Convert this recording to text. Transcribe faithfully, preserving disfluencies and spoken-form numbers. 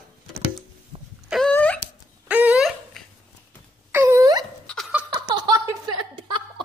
I fell down.